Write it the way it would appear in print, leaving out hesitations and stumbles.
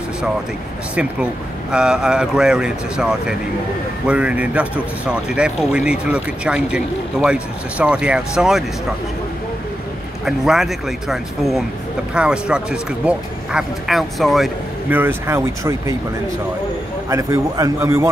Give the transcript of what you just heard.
Society, a simple agrarian society anymore. We're in an industrial society, therefore we need to look at changing the way that society outside is structured and radically transform the power structures, because what happens outside mirrors how we treat people inside. And if we want